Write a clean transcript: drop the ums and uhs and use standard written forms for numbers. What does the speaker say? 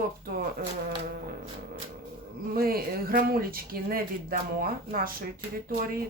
Тобто ми грамулечки не віддамо нашої території.